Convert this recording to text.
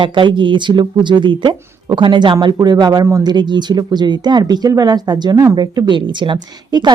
একাই গিয়েছিল পুজো দিতে, ওখানে জামালপুরে বাবার মন্দিরে গিয়েছিল পুজো দিতে। আর বিকেলবেলা তার জন্য আমরা একটু বেরিয়েছিলাম। এই।